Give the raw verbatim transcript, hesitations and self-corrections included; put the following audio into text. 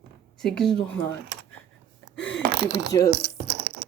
sekiz dolar. Çok ucuz.